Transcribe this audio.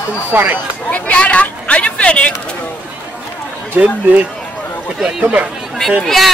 N fɔri. Bibiara, ayi fene. Jenne, kite kama. Bibiara.